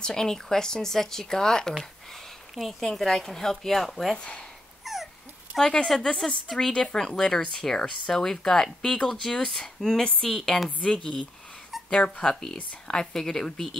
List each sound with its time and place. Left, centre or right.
0.0 s speech: centre
2.5 s a woman's voice: centre
4.2 s speech: left
4.9 s dog: centre
5.6 s speech: centre
6.4 s a woman's voice: centre
10.8 s speech: left